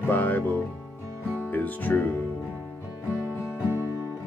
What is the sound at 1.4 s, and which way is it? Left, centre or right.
Speech, left.